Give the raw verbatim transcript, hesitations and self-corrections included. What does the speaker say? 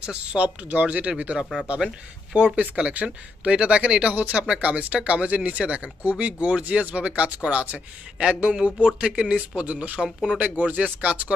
Soft জর্জেটের ভিতরে আপনারা পাবেন four piece collection. তো এটা দেখেন, এটা হচ্ছে আপনার কামিজটা। কামিজের নিচে দেখেন খুবই গর্জিয়াসভাবে কাজ করা আছে, একদম উপর থেকে নিচ পর্যন্ত সম্পূর্ণটাই গর্জিয়াস কাজ করা।